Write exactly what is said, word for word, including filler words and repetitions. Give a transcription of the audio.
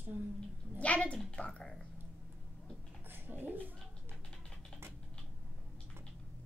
Jij bent de bakker. Oké.